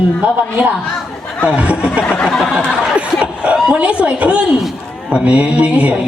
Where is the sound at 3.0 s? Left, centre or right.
Right.